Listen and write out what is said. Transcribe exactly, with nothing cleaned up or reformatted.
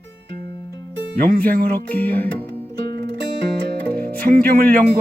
영생을 얻기 위하여 성경을 연구.